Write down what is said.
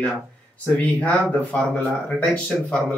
So we have the formula, reduction formula.